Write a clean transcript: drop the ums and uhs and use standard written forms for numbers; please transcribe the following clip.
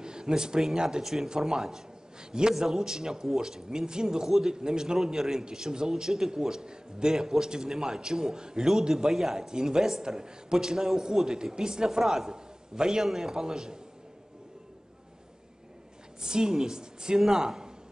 Не сприйняти цю інформацію. Є залучення коштів. Мінфін виходить на міжнародні ринки, щоб залучити кошти. Де коштів немає? Чому? Люди бояться, інвестори починають уходити після фрази «воєнне положення». Цінність, ціна.